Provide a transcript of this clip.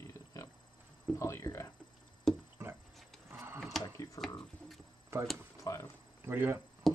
Yep. I'll eat your guy. No. Attack you for 5. 5. What are you at?